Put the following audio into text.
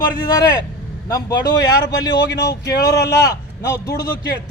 ಬರೆದಿದ್ದಾರೆ. ನಮ್ಮ ಬಡವ ಯಾರ ಬಲ್ಲಿ ಹೋಗಿ ನಾವು ಕೇಳೋರಲ್ಲ, ನಾವು ದುಡ್ದು.